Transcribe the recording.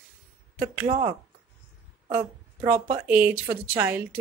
The clock, a proper age for the child to